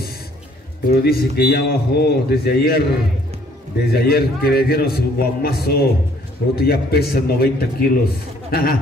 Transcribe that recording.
Pero dice que ya bajó desde ayer. Desde ayer que le dieron su guamazo. Ahorita ya pesa 90 kilos.